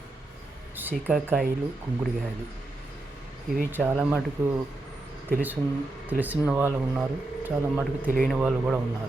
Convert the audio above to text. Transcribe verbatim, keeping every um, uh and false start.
శీకాకాయలు, కుంకుడుకాయలు ఇవి చాలా మటుకు తెలుసు తెలిసిన వాళ్ళు ఉన్నారు, చాలా మటుకు తెలియని వాళ్ళు కూడా ఉన్నారు.